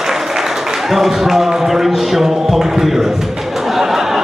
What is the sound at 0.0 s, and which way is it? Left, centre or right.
Speech, centre.